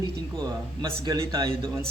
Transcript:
Ulitin ko mas galit tayo doon.